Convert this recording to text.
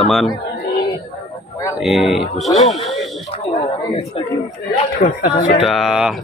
Teman, ini khusus sudah.